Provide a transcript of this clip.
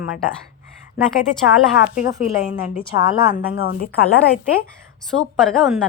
అనమాట. నాకైతే చాలా హ్యాపీగా ఫీల్ అయిందండి. చాలా అందంగా ఉంది. కలర్ అయితే సూపర్గా ఉంది.